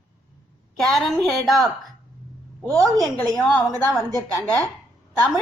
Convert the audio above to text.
கேரன் ஹேடாக். ஓவியங்களையும் அவங்க தான் வரைஞ்சிருக்காங்க. தமிழ்.